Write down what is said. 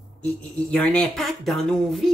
Il y a un impact dans nos vies.